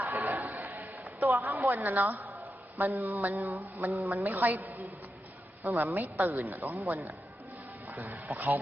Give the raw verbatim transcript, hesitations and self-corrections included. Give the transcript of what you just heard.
ตัวข้างบนนะเนาะมันมันมันมันไม่ค่อย มันเหมือนไม่ตื่นอะตัวข้างบนอะ พอเขา